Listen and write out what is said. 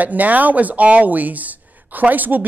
Now, as always, Christ will